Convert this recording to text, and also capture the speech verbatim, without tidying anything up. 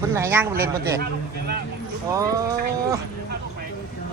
เพิ่นให้ย่างไปเล่นบ่เต โอ้